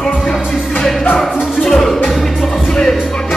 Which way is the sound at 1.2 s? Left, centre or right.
Centre.